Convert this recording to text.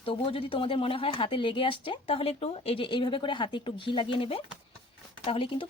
তবুও যদি তোমাদের মনে হয় হাতে লেগে আসছে, তাহলে একটু এই যে এইভাবে করে হাতে একটু ঘি লাগিয়ে নেবে, তাহলে কিন্তু।